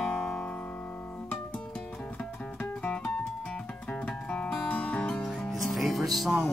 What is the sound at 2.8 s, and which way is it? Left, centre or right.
Guitar, centre.